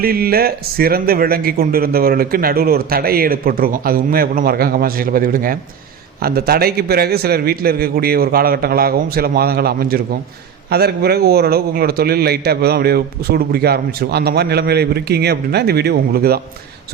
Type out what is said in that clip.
தொழிலில் சிறந்து விளங்கி கொண்டிருந்தவர்களுக்கு நடுவில் ஒரு தடை ஏற்பட்டிருக்கும். அது உண்மை அப்படின்னு மறக்காம கமெண்ட் செக்ஷனில் பதிவிடுங்க. அந்த தடைக்கு பிறகு சிலர் வீட்டில் இருக்கக்கூடிய ஒரு காலகட்டங்களாகவும் சில மாதங்கள் அமைஞ்சிருக்கும். அதற்கு பிறகு ஓரளவுக்கு உங்களோட தொழில் லைட்டாக இப்போ தான் அப்படியே சூடு பிடிக்க ஆரம்பிச்சிருக்கும். அந்த மாதிரி நிலைமையில இருக்கீங்க அப்படின்னா இந்த வீடியோ உங்களுக்கு தான்.